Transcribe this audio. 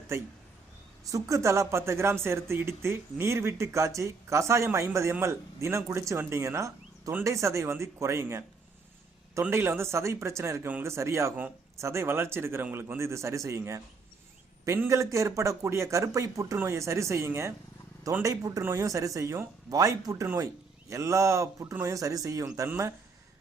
சுக்கு தலா 10 கிராம் சேர்த்து இடித்து நீர் விட்டு காய்ச்சி கசாயம் 50 ml தினம் குடிச்சு வந்துட்டீங்கன்னா தொண்டை சதை வந்து குறையுங்க. தொண்டையில் வந்து சதை பிரச்சனை இருக்கிறவங்களுக்கு சரியாகும். சதை வளர்ச்சி இருக்கிறவங்களுக்கு வந்து இது சரி செய்யுங்க. பெண்களுக்கு ஏற்படக்கூடிய கருப்பை புற்றுநோயை சரி செய்யுங்க. தொண்டை புற்றுநோயும் சரி செய்யும். வாய் புற்றுநோய், எல்லா புற்றுநோயும் சரி செய்யும் தன்மை.